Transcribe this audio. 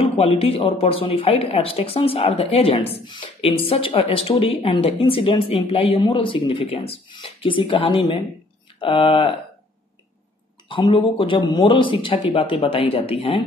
Qualities और personified abstractions are the agents in such a story and the incidents imply a moral significance. किसी कहानी में हम लोगों को जब मोरल शिक्षा की बातें बताई जाती हैं।